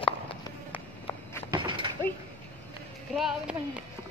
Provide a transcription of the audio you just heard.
Uy! Grabe man.